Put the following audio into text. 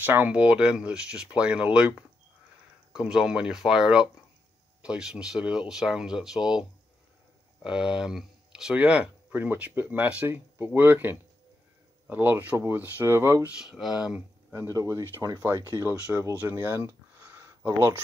Soundboard in that's just playing a loop. Comes on when you fire it up. Plays some silly little sounds, that's all. So yeah, pretty much a bit messy, but working. Had a lot of trouble with the servos. Ended up with these 25 kilo servos in the end. Had a lot of